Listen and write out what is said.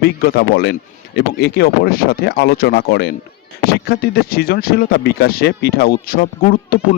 অভিজ্ঞতা বলেন এবং একে অপরের সাথে আলোচনা করেন। শিক্ষার্থীদের সৃজনশীলতা বিকাশে পিঠা উৎসব গুরুত্বপূর্ণ।